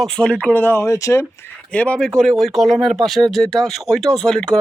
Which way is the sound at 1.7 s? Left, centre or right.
Left.